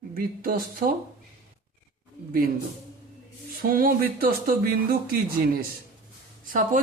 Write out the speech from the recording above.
বৃত্তস্থ বিন্দু। সমবৃত্তস্থ বিন্দু কি জিনিস? সাপোজ।